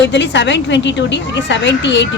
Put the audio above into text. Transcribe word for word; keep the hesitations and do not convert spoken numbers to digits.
ಇದರಲ್ಲಿ seven twenty two D ಹಾಗೆ seventy eight.